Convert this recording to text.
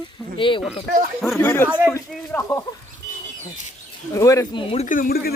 ஏய், ஒரு முடுக்குது முடுக்குது.